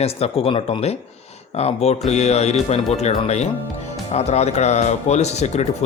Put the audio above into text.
తక్కువగా ఉన్నట్టుంది. బోట్లు ఇరిగిపోయిన బోట్లు ఇక్కడ ఉన్నాయి. ఆ తర్వాత ఇక్కడ పోలీసు సెక్యూరిటీ.